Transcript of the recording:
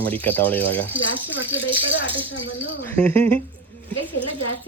ಮಡಿಕತ್ತಾವಳೆ ಇವಾಗ. ಜಾಸ್ತಿ ಮಕ್ಳು ಡೈಪರ್, ಆಟ ಸಾಮಾನು ಗೈಸ್ ಎಲ್ಲ ಜಾಸ್ತಿ.